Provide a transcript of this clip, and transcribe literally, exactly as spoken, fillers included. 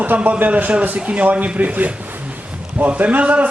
Там баби лишилися, які не годні прийти. От, та й ми зараз.